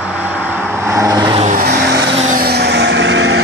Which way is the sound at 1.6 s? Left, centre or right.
Right.